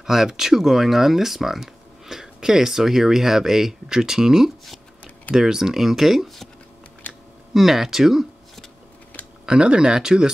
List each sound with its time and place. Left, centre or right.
0.0 s speech: centre
7.5 s speech: centre
9.5 s speech: centre